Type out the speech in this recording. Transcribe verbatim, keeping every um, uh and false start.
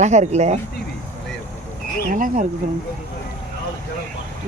அழகா இருக்குல்ல? அழகா இருக்கு ஃப்ரெண்ட்ஸ்.